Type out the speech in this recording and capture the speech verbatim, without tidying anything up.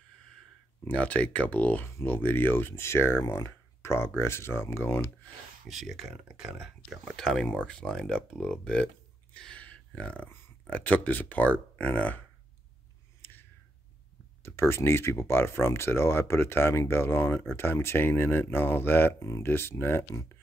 And I'll take a couple little, little videos and share them on progress as I'm going. You see, I kinda, I kinda got my timing marks lined up a little bit. Uh, I took this apart, and uh, the person these people bought it from said, oh, I put a timing belt on it, or timing chain in it, and all that, and this and that. And